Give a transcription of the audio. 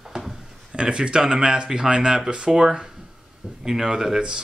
And if you've done the math behind that before, you know that it's